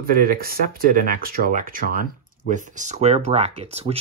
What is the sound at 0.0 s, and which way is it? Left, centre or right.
Speech, right.